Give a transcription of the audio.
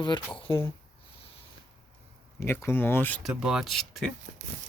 Вверху, як ви можете бачити.